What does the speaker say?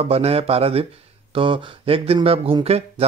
बना है पारादीप, तो एक दिन में आप घूम के जा।